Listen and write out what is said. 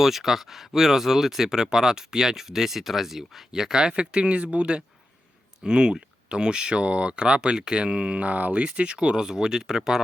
Точках ви розвели цей препарат в 5-10 разів. Яка ефективність буде? Нуль. Тому що крапельки на листячку розводять препарат.